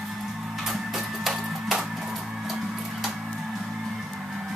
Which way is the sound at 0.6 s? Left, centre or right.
Centre.